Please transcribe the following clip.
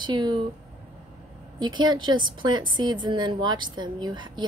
You can't just plant seeds and then watch them. You